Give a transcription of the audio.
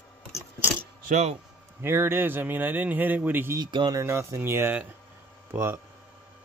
So here it is. I mean, I didn't hit it with a heat gun or nothing yet, but